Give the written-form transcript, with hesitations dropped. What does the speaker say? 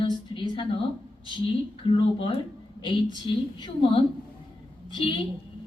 Industry 산업, G global, H human, T.